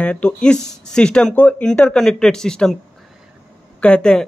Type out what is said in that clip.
तो इस सिस्टम को इंटरकनेक्टेड सिस्टम कहते हैं।